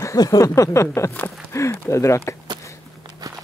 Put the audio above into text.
To je drak.